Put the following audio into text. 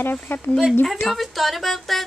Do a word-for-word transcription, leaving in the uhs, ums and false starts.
Whatever happened in But have you ever thought about that?